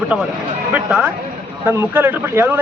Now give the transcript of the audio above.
ಬಿಟ್ಟ ಅವಾಗ ಬಿಟ್ಟ ನನ್ನ 3/4 ಲೀಟ್ರ್ ಬಿಟ್ಟು.